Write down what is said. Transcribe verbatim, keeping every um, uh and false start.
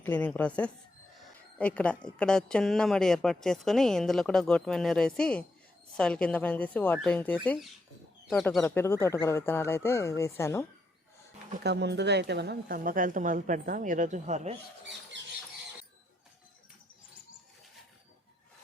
Cleaning process. ఇక్కడ ఇక్కడ చిన్న మడి ఏర్పాటు చేసుకొని ఇందులో కూడా గోట్ మెన్యూర్ వేసి సాయిల్ కింద పని చేసి వాటరింగ్ చేసి తోటకూర, పెరుగు తోటకూర విత్తనాలు అయితే వేశాను. ఇంకా ముందుగా అయితే మనం తంబకాయలతో మొదలు పెడదాం ఈరోజు హార్వెస్ట్.